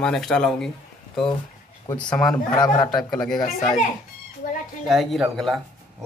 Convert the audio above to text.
सामान एक्स्ट्रा लाऊंगी तो कुछ सामान भरा भरा टाइप का लगेगा शायद, जाएगी रलगला।